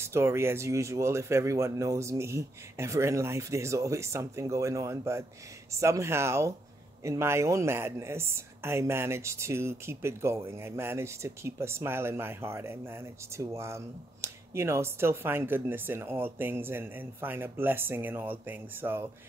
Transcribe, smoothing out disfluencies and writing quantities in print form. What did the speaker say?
Story as usual. If everyone knows me ever in life, there's always something going on. But somehow, in my own madness, I managed to keep it going. I managed to keep a smile in my heart. I managed to, still find goodness in all things and find a blessing in all things. So